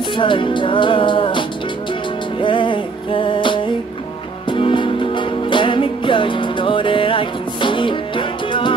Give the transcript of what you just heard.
Sana. Yeah. Damn it, girl, you know that I can see it.